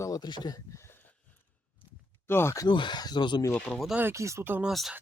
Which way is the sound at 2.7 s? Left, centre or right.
Left.